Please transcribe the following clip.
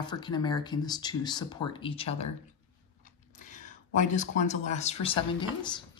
African Americans to support each other. Why does Kwanzaa last for 7 days?